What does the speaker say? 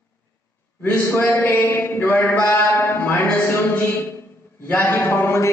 V square A divide by R minus mg याही फॉर्ममध्ये.